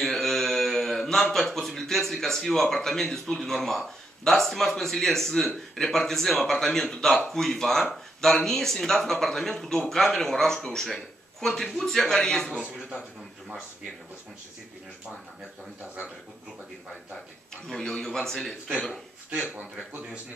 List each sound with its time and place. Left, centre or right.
0.0 s speech: centre
17.7 s speech: centre
19.3 s speech: right